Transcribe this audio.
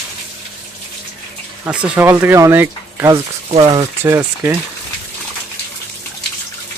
আজকে সকাল থেকে অনেক কাজ করা হচ্ছে আজকে।